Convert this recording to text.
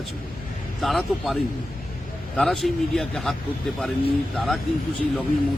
ছিল, তারা তো পারেননি, তারা সেই মিডিয়াকে হাত করতে পারেননি, তারা কিন্তু সেই লবির মধ্যে।